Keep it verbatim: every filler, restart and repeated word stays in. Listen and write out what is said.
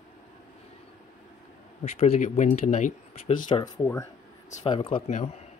We're supposed to get wind tonight. We're supposed to start at four. It's five o'clock now.